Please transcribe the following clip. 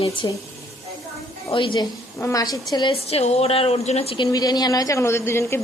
ওই যে আমার মাসির ছেলে এসছে, ওর আর ওর জন্য চিকেন বিরিয়ানি আনা হয়েছে। এখন ওদের দুজনকে।